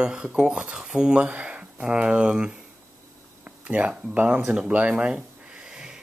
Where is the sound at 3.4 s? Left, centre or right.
Right.